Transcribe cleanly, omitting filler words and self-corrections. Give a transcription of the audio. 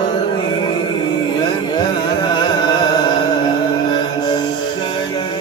وذريتها من الشيطان.